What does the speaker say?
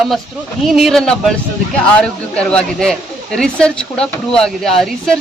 ಗ್ರಾಮಸ್ಥರು ಈ ನೀರನ್ನ ಬಳಸೋದಕ್ಕೆ ಆರೋಗ್ಯಕರವಾಗಿದೆ. ರಿಸರ್ಚ್ ಕೂಡ ಪ್ರೂವ್ ಆಗಿದೆ. ಆ ರಿಸರ್ಚ್.